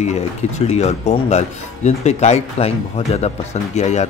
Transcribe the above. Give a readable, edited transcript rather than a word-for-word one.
है, खिचड़ी और पोंगल, जिन पे काइट फ्लाइंग बहुत ज़्यादा पसंद किया जाता।